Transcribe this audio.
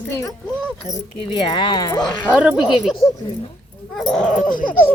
ಅರ್ಕಿವ್ಯಾ? ಅರಬಿಗಿವಿ.